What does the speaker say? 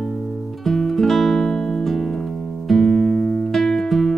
(no speech)